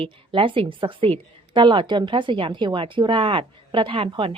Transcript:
และสิ่งศักดิ์สิทธิ์ ตลอดจนพระสยามเทวาธิราช ประทานพร